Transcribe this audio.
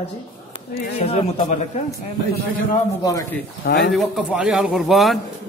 شجرة متبركة؟ هاي شجرة مباركة، هاي اللي وقفوا عليها الغربان.